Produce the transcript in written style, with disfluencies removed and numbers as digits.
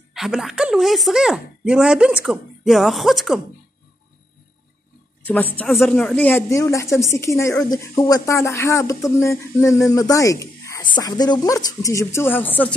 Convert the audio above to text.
بالعقل وهي صغيرة، ديروها بنتكم، ديروها خوتكم، نتوما تتعذرنوا عليها، ديروا لها حتى مسكينه يعود هو طالع هابط مضايق. الصح ديروا بمرته، انت جبتوها وخسرتوا.